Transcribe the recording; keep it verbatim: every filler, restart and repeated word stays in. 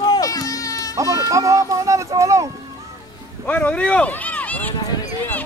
Vamos, vamos, vamos a ganar ese balón. Oye, Rodrigo.